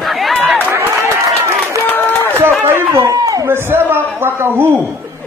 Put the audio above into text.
So kwa hivyo tumesema mwaka huu.